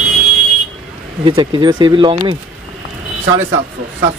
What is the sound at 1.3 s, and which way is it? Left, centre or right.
Speech, centre.